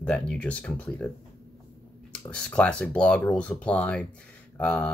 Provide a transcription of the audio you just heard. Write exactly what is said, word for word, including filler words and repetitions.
that you just completed. Classic blog rules apply. Uh,